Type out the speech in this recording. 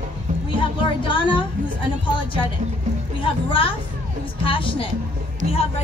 We have Loredana, who's unapologetic. We have Raf, who's passionate. We have